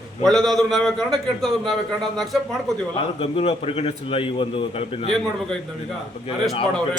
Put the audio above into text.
ಒಳ್ಳೇದಾದ್ರೂ ನಾವೇ ಕಾರಣ, ಕೆಟ್ಟದಾದ್ರೂ ನಾವೇ ಕಾರಣ. ಅದನ್ನ ಅಕ್ಸೆಪ್ಟ್ ಮಾಡ್ಕೋತೀವಲ್ಲ. ಆದ್ರೂ ಗಂಭೀರವಾಗಿ ಪರಿಗಣಿಸಿಲ್ಲ ಈ ಒಂದು ಗಲಭೆನ. ಏನ್ ಮಾಡ್ಬೇಕಾಯ್ತು ನಾವೀಗ? ಬಗ್ಗೆ ಅರೆಸ್ಟ್ ಮಾಡವ್ರೆ.